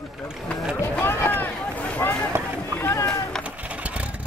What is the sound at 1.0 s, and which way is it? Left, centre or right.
Run, left.